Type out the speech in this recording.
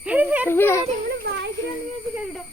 Background music.